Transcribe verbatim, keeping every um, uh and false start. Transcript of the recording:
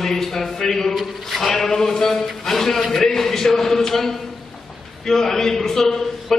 यस्ता ट्रेनिङहरू चलाइरहनु भएको छ। हामीसँग धेरै विषयवस्तुहरू छन्, त्यो हामी ब्रोसर पनि।